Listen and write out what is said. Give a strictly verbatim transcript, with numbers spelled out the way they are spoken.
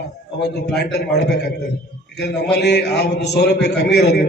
ಒಂದು ಪ್ಲಾಂಟ್ ಅನ್ನು ಮಾಡಬೇಕಾಗ್ತದೆ. ಯಾಕಂದ್ರೆ ನಮ್ಮಲ್ಲಿ ಆ ಒಂದು ಸೌಲಭ್ಯ ಕಮ್ಮಿ ಇರೋದ್ರಿಂದ.